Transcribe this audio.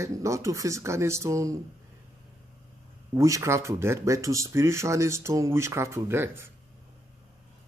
Not to physically stone witchcraft to death, but to spiritually stone witchcraft to death.